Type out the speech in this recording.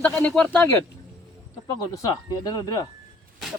Ta ni kwarta gyud. Kapagod usa, nya dira dira.